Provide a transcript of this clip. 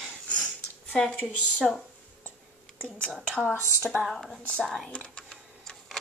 Factory soap. Things are tossed about inside.